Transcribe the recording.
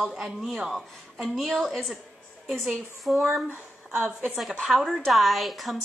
Anil. Anil is a form of, it's like a powder dye. It comes